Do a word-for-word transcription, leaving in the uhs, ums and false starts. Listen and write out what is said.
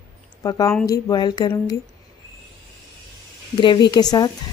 पकाऊंगी, boil करूँगी gravy के साथ।